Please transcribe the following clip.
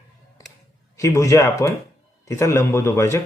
ही भुजा आपण तिचा लंबदुभाजक.